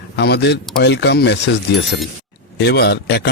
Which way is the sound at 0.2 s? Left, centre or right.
Left.